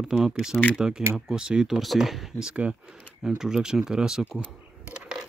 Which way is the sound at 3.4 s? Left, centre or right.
Centre.